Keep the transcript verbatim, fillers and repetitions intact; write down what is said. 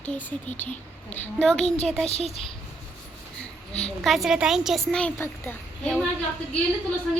केस आहे तिचे, दोघींचे तशीच, काचऱ्या ताईंचेच नाही फक्त. हे माझे आता गेले, तुला सांगितलं.